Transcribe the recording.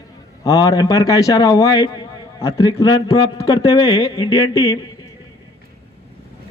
और एम्पायर का इशारा वाइड, अतिरिक्त रन प्राप्त करते हुए इंडियन टीम।